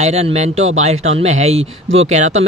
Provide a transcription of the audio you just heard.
Iron man तो अब ice town में है ही। वो कह रहा था।